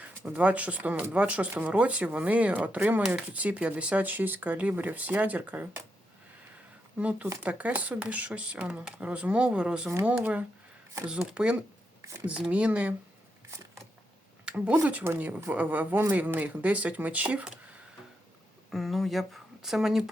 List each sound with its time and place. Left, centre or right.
0.3 s speech: right
7.0 s speech: right
10.1 s speech: right
14.4 s speech: right
18.7 s speech: centre